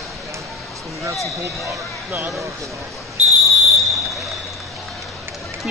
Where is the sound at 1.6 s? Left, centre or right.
Right.